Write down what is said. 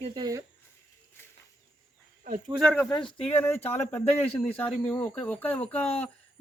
అయితే చూసారు కదా ఫ్రెండ్స్, తీగ అనేది చాలా పెద్దగా వేసింది ఈసారి. మేము ఒక ఒక ఒక.